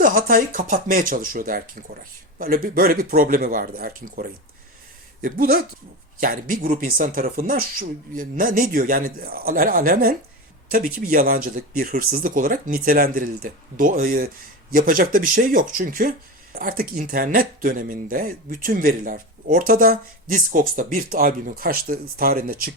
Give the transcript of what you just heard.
Hatayı kapatmaya çalışıyordu Erkin Koray. Böyle bir problemi vardı Erkin Koray'ın. Bu da yani bir grup insan tarafından şu ne diyor yani alenen tabii ki bir yalancılık, bir hırsızlık olarak nitelendirildi. Yapacak da bir şey yok çünkü artık internet döneminde bütün veriler ortada. Discogs'ta bir albümün kaç tarihinde çıktı.